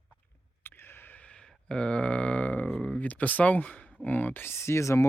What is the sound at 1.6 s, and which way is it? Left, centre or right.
Grunt, centre.